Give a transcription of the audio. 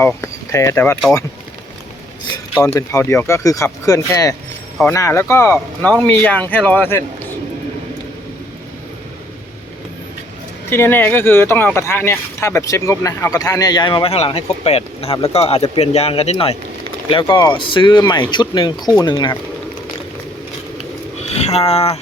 แท้แต่ว่าตอนเป็นเพลาเดียวก็คือขับเคลื่อนแค่เพลาหน้า แล้วก็น้องมียางแค่ล้อละเส้น ที่แน่ๆก็คือต้องเอากระทะเนี่ยถ้าแบบ save งบนะเอากระทะเนี่ยย้ายมาไว้ข้างหลังให้ครบ8นะครับ แล้วก็อาจจะเปลี่ยนยางกันนิดหน่อย แล้วก็ซื้อใหม่ชุดหนึ่งคู่หนึ่งนะครับ